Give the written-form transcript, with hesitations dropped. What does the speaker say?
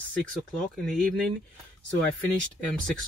6 o'clock in the evening. So I finished 6.